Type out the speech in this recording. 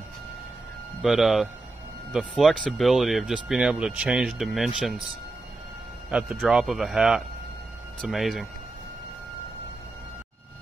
But the flexibility of just being able to change dimensions at the drop of a hat, it's amazing.